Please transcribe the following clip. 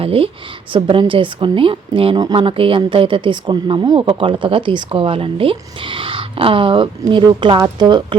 శుభ్రం చేసుకుని నేను మనకి ఎంత అయితే తీసుకుంటున్నామో ఒక కొలతగా తీసుకోవాలండి. మీరు క్లాత్.